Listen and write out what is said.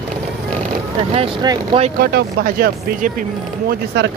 तर #boycott of Bhajap, BJP, Modi सरकार.